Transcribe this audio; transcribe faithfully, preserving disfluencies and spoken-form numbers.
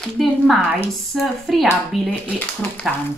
Del mais friabile e croccante.